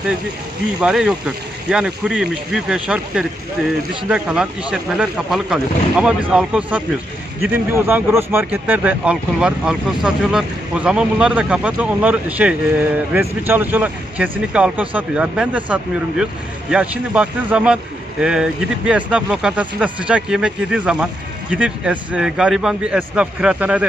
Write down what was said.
Bir ibare yoktur. Yani kuru yemiş, büfe, şarküteri dışında kalan işletmeler kapalı kalıyor. Ama biz alkol satmıyoruz. Gidin bir o zaman gross marketlerde alkol var. Alkol satıyorlar. O zaman bunları da kapatın. Onlar resmi çalışıyorlar. Kesinlikle alkol satmıyor. Ya ben de satmıyorum diyoruz. Ya şimdi baktığın zaman gidip bir esnaf lokantasında sıcak yemek yediğin zaman gidip gariban bir esnaf kıraathanede.